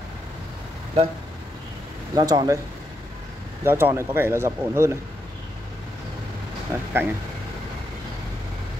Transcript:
Đây, dao tròn đây. Dao tròn này có vẻ là dập ổn hơn này. Đây, cạnh này.